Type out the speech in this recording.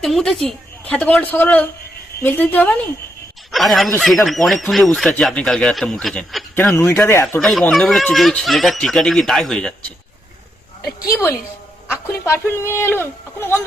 মুতেছি, খেতে কমাটা সকালবেলা মেলতে দিতে হবে নি? আরে আমি তো সেটা অনেকক্ষণ দিয়ে বুঝতে পারছি আপনি কালকে রাত্রে মুতেছেন। কেন নুইটাতে এতটাই গন্ধ বেরোচ্ছে যে ওই ছেলেটার টিকাটিকি দায় হয়ে যাচ্ছে। আরে কি বলিস, এক্ষুনি পারফিউম নিয়ে এলুন, এখনো গন্ধ।